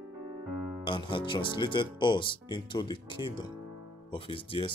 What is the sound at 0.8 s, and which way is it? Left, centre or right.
Speech, centre.